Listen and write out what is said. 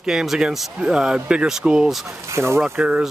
Games against bigger schools, you know, Rutgers.